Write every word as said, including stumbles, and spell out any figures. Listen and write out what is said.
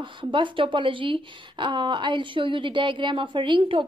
Bus topology. Uh, I'll show you the diagram of a ring topology.